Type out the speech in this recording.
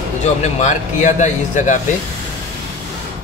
ये जो हमने मार्क किया था इस जगह पे।